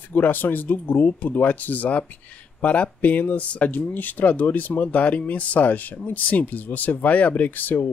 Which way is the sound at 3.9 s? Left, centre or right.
Left.